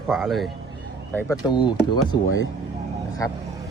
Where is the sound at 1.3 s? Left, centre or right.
Centre.